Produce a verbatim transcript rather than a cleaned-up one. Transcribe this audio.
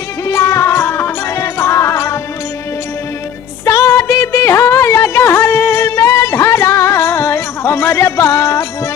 हमरे बाबू। शादी दिहा गहल में धराए हमरे बाबू।